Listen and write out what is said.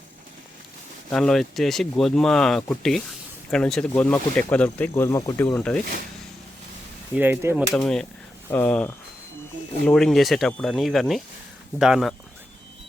దానిలో వచ్చేసి గోధుమ కుట్టి, ఇక్కడ నుంచి అయితే గోధుమ కుట్టి ఎక్కువ దొరుకుతాయి, గోధుమ కుట్టి కూడా ఉంటుంది. ఇదైతే మొత్తం లోడింగ్ చేసేటప్పుడు అని ఇవన్నీ దానా.